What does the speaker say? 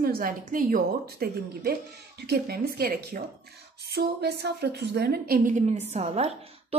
Özellikle yoğurt dediğim gibi tüketmemiz gerekiyor. Su ve safra tuzlarının emilimini sağlar.